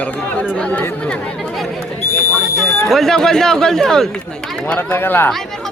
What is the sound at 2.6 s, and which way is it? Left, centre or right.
Speech, centre.